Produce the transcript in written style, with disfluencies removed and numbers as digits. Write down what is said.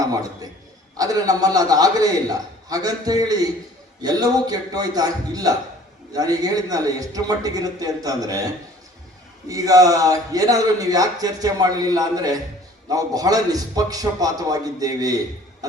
ಮಾಡುತ್ತೆ. ಆದರೆ ನಮ್ಮಲ್ಲಿ ಅದು ಆಗಲೇ ಇಲ್ಲ. ಹಾಗಂತ ಹೇಳಿ ಎಲ್ಲವೂ ಕೆಟ್ಟೋಯ್ತಾ? ಇಲ್ಲ. ನಾನೀಗ ಹೇಳಿದ್ನಲ್ಲ, ಎಷ್ಟು ಮಟ್ಟಿಗಿರುತ್ತೆ ಅಂತಂದರೆ, ಈಗ ಏನಾದರೂ ನೀವು ಯಾಕೆ ಚರ್ಚೆ ಮಾಡಲಿಲ್ಲ ಅಂದರೆ, ನಾವು ಬಹಳ ನಿಷ್ಪಕ್ಷಪಾತವಾಗಿದ್ದೇವೆ.